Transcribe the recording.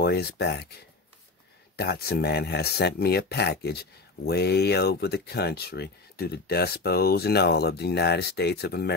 Boy is back. Dotson Man has sent me a package way over the country through the dust bowls and all of the United States of America.